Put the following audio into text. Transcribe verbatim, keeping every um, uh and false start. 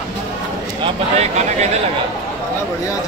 आप बताइए खाना कैसे लगा? खाना बढ़िया।